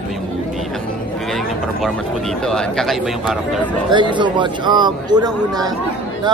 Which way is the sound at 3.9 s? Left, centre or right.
Centre.